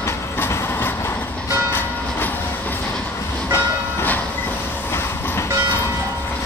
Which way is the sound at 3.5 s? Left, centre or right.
Left.